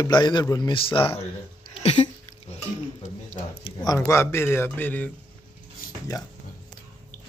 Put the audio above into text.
ဘျါယသ့ၣ်ဘျီမ့ၢ်စး, ပှၤကွၢ်အဘ့ၣ်ဒံး အဘ့ၣ်ဒံး, ယၤ.